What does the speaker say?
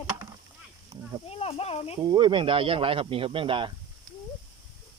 นี่หลอมบ่เอาไหม โอ้ยแมงดาย่างไรครับนี่ครับแมงดา